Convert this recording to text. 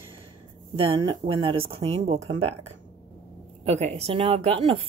Then when that is clean, we'll come back. Okay, so now I've gotten a